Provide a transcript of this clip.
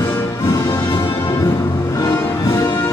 (no speech)